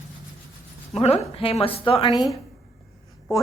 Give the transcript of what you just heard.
म्हणून हे मस्त आणि.